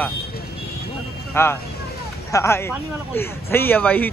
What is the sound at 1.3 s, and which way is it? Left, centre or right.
Speech, centre.